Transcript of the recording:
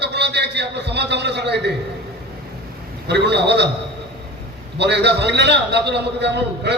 कोणाला द्यायची? आपला समाज जमला सगळा इथे. परिपूर्ण आवाज. तुम्हाला एकदा सांगितलं ना, लातूरला मत द्या म्हणून. कळत.